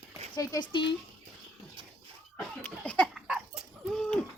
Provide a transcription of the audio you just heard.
সেই টেস্টি।